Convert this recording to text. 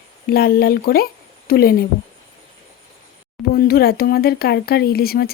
লাল লাল করে তুলে নেব। বন্ধুরা, তোমাদের কার কার ইলিশ মাছ